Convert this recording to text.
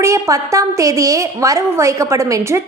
10ஆம் தேதியே வரவு வைக்கப்படும் என்று.